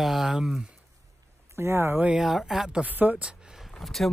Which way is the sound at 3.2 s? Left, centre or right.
Centre.